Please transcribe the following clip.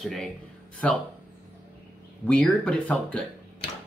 Yesterday felt weird, but it felt good.